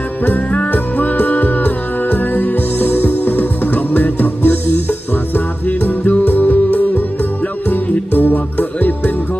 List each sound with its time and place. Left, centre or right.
0.3 s music: left
0.7 s music: left